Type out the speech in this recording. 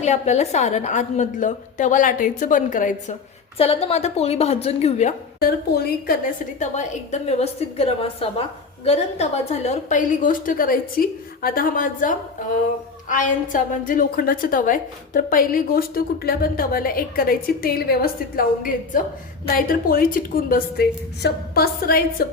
आपल्याला सारण आतमधलं तेव्हा लाटायचं बंद करायचं. चला तर मग आता पोळी भाजून घेऊया. तर पोळी करण्यासाठी तवा एकदम व्यवस्थित गरम असावा. गरम तवा झाल्यावर पहिली गोष्ट करायची, आता हा माझा आयनचा म्हणजे लोखंडाचा तवा आहे. तर पहिली गोष्ट कुठल्या पण तव्याला एक करायची, तेल व्यवस्थित लावून घ्यायचं, नाहीतर पोळी चिटकून बसते. पसरायचं.